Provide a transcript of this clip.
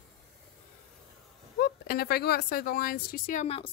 Whoop. And if I go outside the lines, do you see I'm